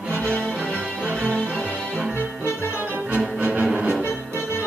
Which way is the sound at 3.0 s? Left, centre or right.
Right.